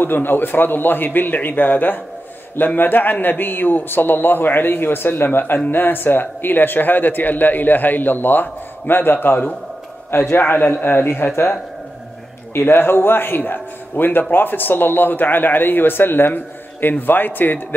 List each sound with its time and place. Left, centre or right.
0.0 s speech: left
12.5 s a man's voice: left